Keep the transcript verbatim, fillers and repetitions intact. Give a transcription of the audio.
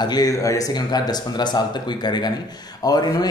अगले, जैसे कि उनका दस पंद्रह साल तक कोई करेगा नहीं। और इन्होंने।